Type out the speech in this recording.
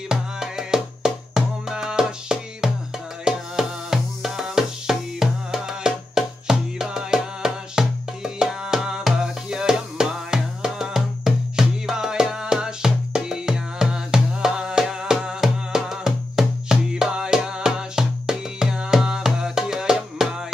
Shivaya, Om Namah Shivaya, Om Namah Shivaya, Shivaya Shaktiya Vakyaya Maya, Shivaya Shaktiya Jaya, Shivaya Shaktiya Vakyaya Maya.